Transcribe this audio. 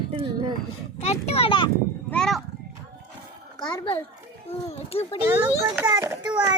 தட்டு வடை வேற கார்பல். தட்டு.